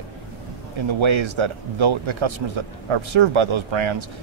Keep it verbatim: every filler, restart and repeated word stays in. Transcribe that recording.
in the ways that the, the customers that are served by those brands.